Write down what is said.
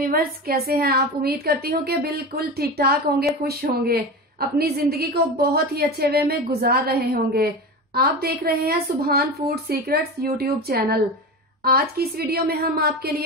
Viewers, कैसे हैं आप? उम्मीद करती हूँ कि बिल्कुल ठीक ठाक होंगे, खुश होंगे, अपनी ज़िंदगी को बहुत ही अच्छे वे में गुजार रहे होंगे। आप देख रहे हैं Subhan food secrets YouTube channel. आज की इस वीडियो में हम आपके लिए